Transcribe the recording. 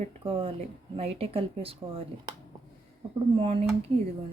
పెట్టుకోవాలి, నైటే కలిపేసుకోవాలి. అప్పుడు మార్నింగ్కి ఇదిగోండి.